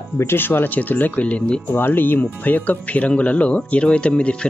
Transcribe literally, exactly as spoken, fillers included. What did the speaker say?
British వాళ్ళ చేతుల్లోకి వెళ్ళింది. వాళ్ళు ఈ ముప్పై ఒక్క ఫిరంగులలో ఇరవై తొమ్మిది.